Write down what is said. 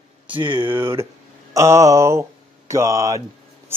Dude. Oh, God.